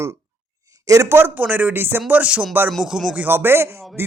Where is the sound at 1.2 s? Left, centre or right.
Right.